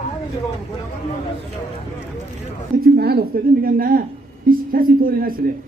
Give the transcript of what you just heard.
که محل افتاده می‌گن نه، هیچ کسی طوری نشده.